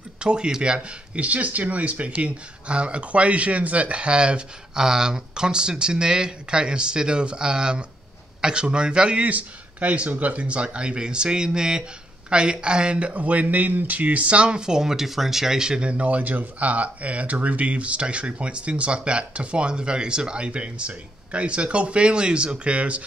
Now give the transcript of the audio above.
Talking about is just generally speaking equations that have constants in there, okay, instead of actual known values. Okay, so we've got things like A, B and C in there. Okay, and we're needing to use some form of differentiation and knowledge of our derivatives, stationary points, things like that to find the values of A, B and C. Okay, so called families of curves.